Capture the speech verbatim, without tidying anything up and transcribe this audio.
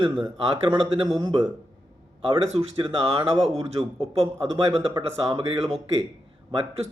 നിന്ന് ആക്രമണത്തിന് മുമ്പ് അവിടെ സൂക്ഷിച്ചിരുന്ന ആണവ ഊർജവും ഒപ്പം അതുമായി ബന്ധപ്പെട്ട സാമഗ്രികളുമൊക്കെ മറ്റു.